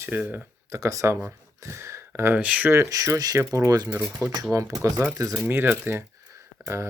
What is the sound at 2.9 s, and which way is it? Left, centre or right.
Speech, right.